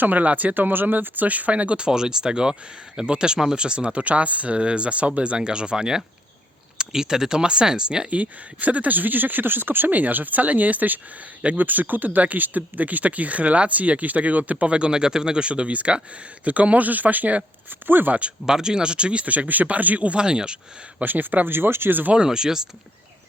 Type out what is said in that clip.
Relację, to możemy coś fajnego tworzyć z tego, bo też mamy przez to na to czas, zasoby, zaangażowanie. I wtedy to ma sens, nie? I wtedy też widzisz, jak się to wszystko przemienia, że wcale nie jesteś jakby przykuty do jakichś takich relacji, jakiegoś takiego typowego negatywnego środowiska, tylko możesz właśnie wpływać bardziej na rzeczywistość, jakby się bardziej uwalniasz. Właśnie w prawdziwości jest wolność, jest.